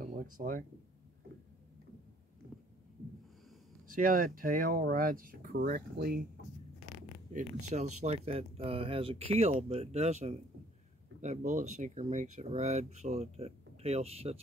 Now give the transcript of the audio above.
It looks like. See how that tail rides correctly? It sounds like that has a keel, but it doesn't. That bullet sinker makes it ride so that that tail sits.